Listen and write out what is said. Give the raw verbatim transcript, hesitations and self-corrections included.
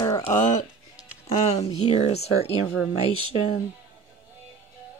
Her up. Um, here's her information.